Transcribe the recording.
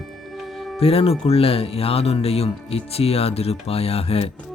பிறனுக்குள்ள யாதொன்றையும் இச்சியாதிருப்பாயாக.